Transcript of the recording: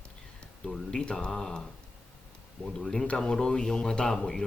놀리다, 뭐 놀림감으로 이용하다, 뭐 이런.